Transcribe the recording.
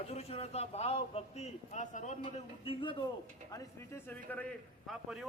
राजुरेश्वराचा भाव भक्ती हा सर्वांमध्ये वृद्धिंगत हो आणि श्रीचे सेविकरी हा परिवार.